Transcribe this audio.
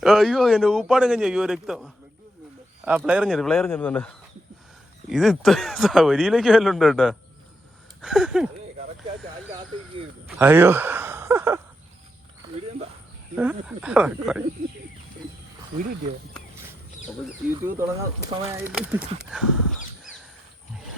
അയ്യോ, എന്റെ ഊപ്പാടും കഴിഞ്ഞു. അയ്യോ, രക്തം. ആ പ്ലെയർ ഞെരു, പ്ലെയർ ഞെരുന്നുണ്ട്. ഇത് ഇത്ര ഒരിയിലേക്ക് വല്ലതും ഉണ്ട് കേട്ടോ. അയ്യോ. യൂട്യൂബ് തുടങ്ങാൻ സമയമായില്ലേ?